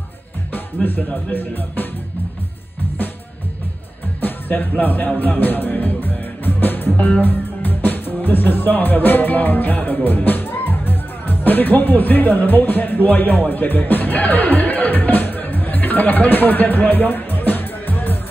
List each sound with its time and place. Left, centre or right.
0.8 s speech: left
4.2 s music: left
7.2 s speech: left